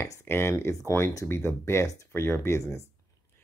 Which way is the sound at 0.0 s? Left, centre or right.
Left.